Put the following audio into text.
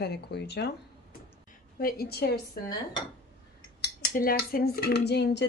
Kare koyacağım. Ve içerisine dilerseniz ince ince